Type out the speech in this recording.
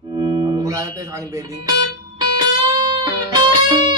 Ang gumagana tayo sa kanyang bending.